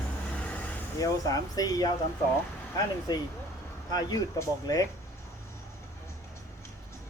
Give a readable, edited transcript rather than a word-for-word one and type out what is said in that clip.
เอว34ยาว32 514ผ้ายืดกระบอกเล็ก